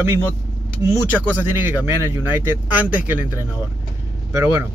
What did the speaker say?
Mismo muchas cosas tienen que cambiar en el United antes que el entrenador. Pero bueno,